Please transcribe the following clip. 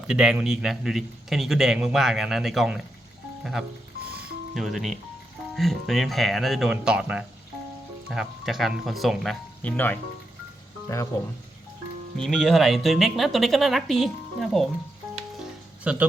จะแดงกว่านี้อีกนะ ดูดิ แค่นี้ก็แดงมากๆนะในกล้องเนี่ย นะครับ ดูตัวนี้ ตัวนี้แผลน่าจะโดนตอดมานะครับ จากการขนส่งนะนิดหน่อย นะครับผม มีไม่เยอะเท่าไหร่ตัวเล็กนะ ตัวเล็กก็น่ารักดีนะครับผม ส่วนตัว